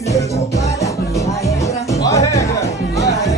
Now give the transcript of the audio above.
A regra. A regra.